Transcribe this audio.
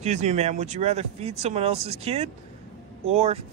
Excuse me, ma'am, would you rather feed someone else's kid or